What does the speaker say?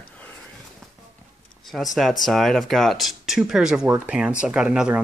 So that's that side. I've got two pairs of work pants. I've got another on